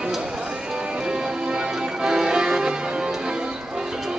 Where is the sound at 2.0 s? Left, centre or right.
Centre.